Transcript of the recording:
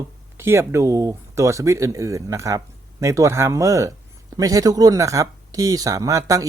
เทียบดูตัวสวิตช์อื่นๆนะครับ ในตัว timer ไม่ใช่ทุกรุ่นนะครับ ที่สามารถตั้ง